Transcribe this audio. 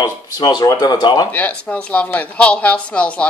Smells all right, doesn't it, darling? Yeah, it smells lovely. The whole house smells like.